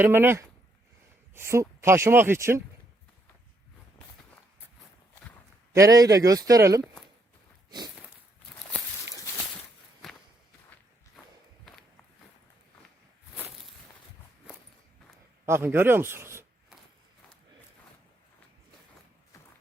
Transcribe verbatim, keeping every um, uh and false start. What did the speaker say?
Değirmene su taşımak için dereyi de gösterelim. Bakın görüyor musunuz?